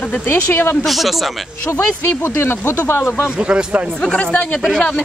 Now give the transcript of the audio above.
Якщо я вам доведу, Що саме? що ви свій будинок будували вам З використанням з використання державних.